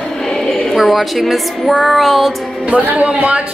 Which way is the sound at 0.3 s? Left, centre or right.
Centre.